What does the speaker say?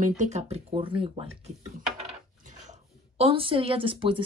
Capricornio igual que tú. 11 días después de